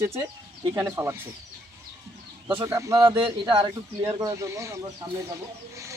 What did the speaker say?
চেঁচে এখানে ফালাচ্ছে। দর্শক, আপনাদের এটা আরেকটু ক্লিয়ার করার জন্য আমরা সামনে যাব।